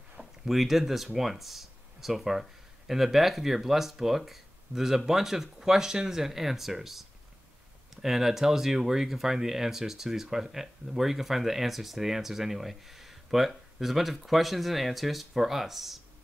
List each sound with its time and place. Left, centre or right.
0.2 s speech: centre